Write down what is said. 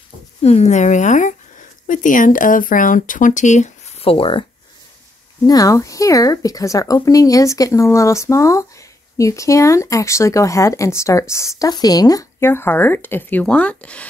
And there we are with the end of round 24. Now here, because our opening is getting a little small, you can actually go ahead and start stuffing your heart if you want.